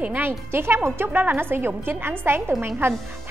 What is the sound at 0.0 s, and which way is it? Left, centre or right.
Speech, right.